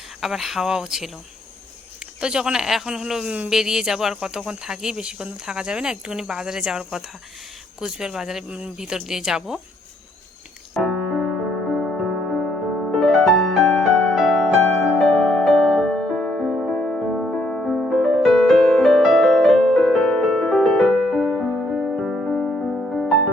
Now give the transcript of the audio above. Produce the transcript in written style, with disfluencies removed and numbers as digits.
আবার হাওয়াও ছিল। তো যখন এখন হলো বেরিয়ে যাব, আর কতক্ষণ থাকি, বেশিক্ষণ তো থাকা যাবে না, একটুখানি বাজারে যাওয়ার কথা, কুচবিহার বাজারের ভিতর দিয়ে যাব।